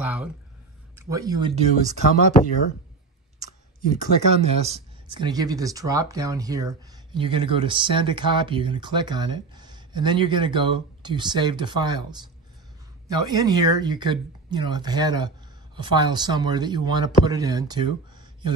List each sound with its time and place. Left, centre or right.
0.0 s a sound: centre
0.9 s speech: centre
4.4 s speech: centre